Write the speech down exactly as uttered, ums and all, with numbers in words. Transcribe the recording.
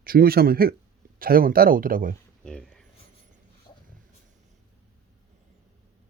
중요시하면 회, 자역은 따라오더라고요. 예.